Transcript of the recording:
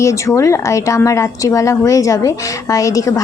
ঝোল, আর এটা আমার রাত্রিবেলা হয়ে যাবে। আর এদিকে।